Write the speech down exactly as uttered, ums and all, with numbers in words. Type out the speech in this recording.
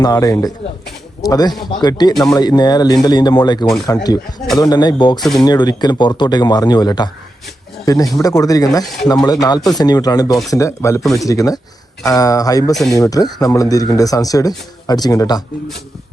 നാടയുണ്ട്. അത് കെട്ടി നമ്മൾ നേരെ ലിൻഡലിന്റെ മുകളിലേക്ക് കണക്ട് ചെയ്യും. അതുകൊണ്ട് തന്നെ ഈ ബോക്സ് പിന്നീട് ഒരിക്കലും പുറത്തോട്ടേക്ക് മറിഞ്ഞു പോലെ കേട്ടോ. പിന്നെ ഇവിടെ കൊടുത്തിരിക്കുന്ന നമ്മൾ നാൽപ്പത് സെൻറ്റിമീറ്ററാണ് ബോക്സിന്റെ വലുപ്പം വെച്ചിരിക്കുന്നത്. അമ്പത് സെൻറ്റിമീറ്റർ നമ്മൾ എന്ത് ചെയ്തിരിക്കുന്നുണ്ട്, സൺഷെയ്ഡ് അടിച്ചിട്ടുണ്ട് കേട്ടോ.